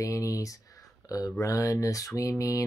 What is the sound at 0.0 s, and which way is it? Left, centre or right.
Speech, left.